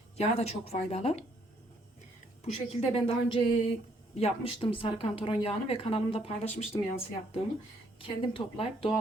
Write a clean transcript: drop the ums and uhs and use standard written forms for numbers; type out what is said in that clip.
Yağ da çok faydalı. Bu şekilde ben daha önce yapmıştım sarı kantaron yağını ve kanalımda paylaşmıştım nasıl yaptığımı. Kendim toplayıp doğal.